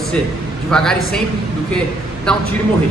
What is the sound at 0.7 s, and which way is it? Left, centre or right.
Speech, centre.